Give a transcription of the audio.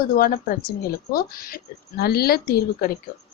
பொதுவான பிரச்சனைகளுக்கும் நல்ல தீர்வு கிடைக்கும்.